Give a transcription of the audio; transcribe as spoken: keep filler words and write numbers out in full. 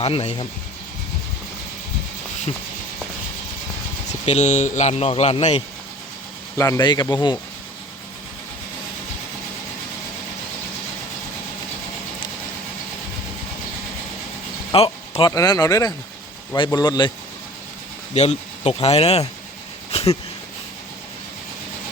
ร้านไหนครับ สิเป็นร้านนอกร้านใน ร้านใดกับบ่ฮู้ เอาถอดอันนั้นออกด้วยนะ ไว้บนรถเลย เดี๋ยวตกหายนะ